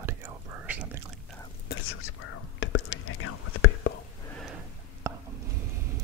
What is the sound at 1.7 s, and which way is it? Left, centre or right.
Whispering, left.